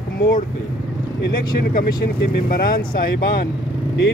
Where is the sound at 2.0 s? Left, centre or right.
Left.